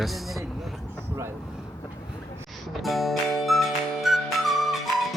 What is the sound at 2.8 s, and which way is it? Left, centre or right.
Music, centre.